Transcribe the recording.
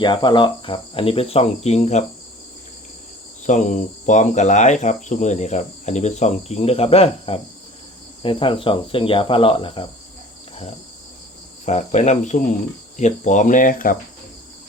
ยาพาเลาะครับ อันนี้เป็นซ่องจริงครับ ซ่องปลอมกะหลายครับซุมือนี่ครับ อันนี้เป็นซ่องจริงเด้อครับเด้อครับ ในทางซ่องเส้นยาพาเลาะล่ะครับ ครับ ฝากไปนำซุ่มเห็ดปลอมแน่ครับ